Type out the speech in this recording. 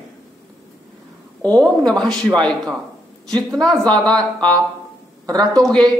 ओम नमः शिवाय का जितना ज्यादा आप रटोगे,